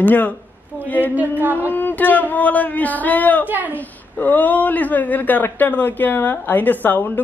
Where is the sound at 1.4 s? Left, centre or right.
Right.